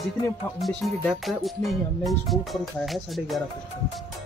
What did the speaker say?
जितनी फाउंडेशन की डेप्थ है उतनी ही हमने इसको ऊपर उठाया है 11.5 फुट तक।